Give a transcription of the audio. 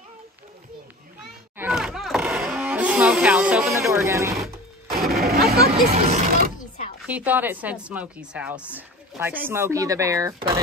The smokehouse. Open the door, Gunny. I thought this was Smokey's house. He thought it said Smokey's house. Like Smokey the Bear, but